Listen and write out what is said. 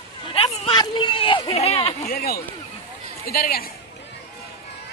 मार ली। इधर गया, इधर गया।